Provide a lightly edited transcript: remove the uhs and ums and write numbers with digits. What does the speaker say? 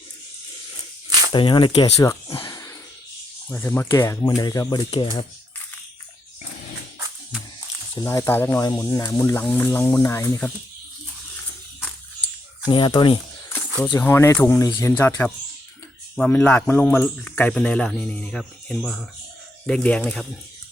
แต่ยังไม่ได้แก้เชือก ว่าจะมาแก้เมื่อใดก็บ่ได้แก้ครับ สิไล่ตาจักหน่อยหมุนหน้าหมุนหลังหมุนหลังหมุนหน้าอย่างนี้ครับ เนี่ยตัวนี้ ตัวสิห่อในถุงนี่เห็นชัดครับ ว่ามันลากมันลงมาไกลปานใดแล้วนี่นี่ครับ เห็นบ่ แดงๆนี่ครับ